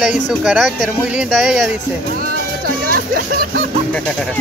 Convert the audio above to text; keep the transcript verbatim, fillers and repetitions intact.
Y su carácter, muy linda ella, dice. Ah, muchas gracias.